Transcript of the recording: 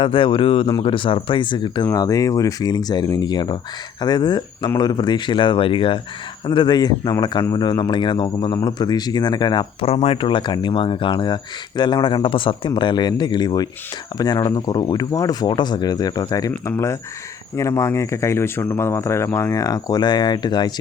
ഒരു നമുക്കൊരു സർപ്രൈസ് കിട്ടുന്ന അതേ ഒരു ഫീലിങ്സ് ആയിരുന്നു എനിക്ക് കേട്ടോ. അതായത് നമ്മളൊരു പ്രതീക്ഷയില്ലാതെ വരിക, എന്നിട്ട് ദേ നമ്മളെ കൺമുന്നിൽ നമ്മളിങ്ങനെ നോക്കുമ്പോൾ നമ്മൾ പ്രതീക്ഷിക്കുന്നതിനേക്കാൾ അപ്പുറമായിട്ടുള്ള കണ്ണിമാങ്ങ കാണുക. ഇതെല്ലാം കൂടെ കണ്ടപ്പോൾ സത്യം പറയാമല്ലോ എന്റെ കിളി പോയി. അപ്പോൾ ഞാനവിടെ നിന്ന് ഒരുപാട് ഫോട്ടോസൊക്കെ എടുത്തു കേട്ടോ. കാര്യം നമ്മൾ ഇങ്ങനെ മാങ്ങയൊക്കെ കയ്യിൽ വെച്ചുകൊണ്ടും അത് മാത്രമല്ല മാങ്ങ ആ കൊലയായിട്ട് കായ്ച്ച്.